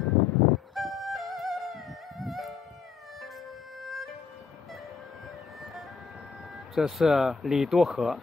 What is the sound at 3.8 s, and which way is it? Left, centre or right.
Music, centre.